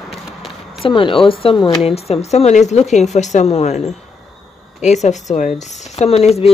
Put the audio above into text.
Someone owes someone, and someone is looking for someone. Ace of Swords. Someone is being